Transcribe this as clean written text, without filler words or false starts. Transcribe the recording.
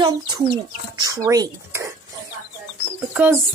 To drink. Because